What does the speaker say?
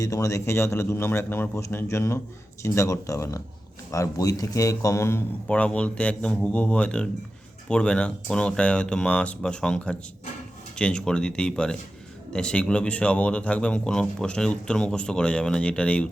তোমরা দেখে যাও, তাহলে 2 নম্বর 1 নম্বর প্রশ্নের জন্য চিন্তা করতে হবে না। আর বই থেকে কমন পড়া বলতে একদম হুবহু হয়তো পড়বে না, কোনোটায় হয়তো মাস বা সংখ্যা চেঞ্জ করে দিতেই পারে। তাই সেইগুলো বিষয়ে অবগত থাকবে এবং কোনো প্রশ্নের উত্তর মুখস্থ করা যাবে না যেটার এই।